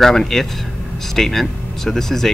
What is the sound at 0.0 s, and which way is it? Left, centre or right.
Speech, centre.